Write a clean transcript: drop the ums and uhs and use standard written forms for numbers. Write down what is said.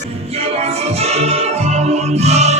You are so good.